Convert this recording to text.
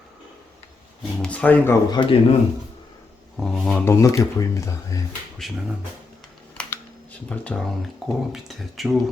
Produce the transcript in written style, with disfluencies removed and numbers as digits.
4인 가구 사기에는 넉넉해 보입니다. 예, 보시면은 신발장 있고 밑에 쭉.